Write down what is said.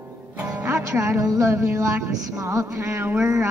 I try to love you like a small town where.